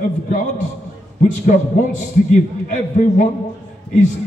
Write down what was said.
Of God, which God wants to give everyone, is